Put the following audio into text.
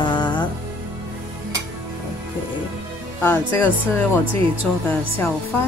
OK，这个是我自己做的小贩。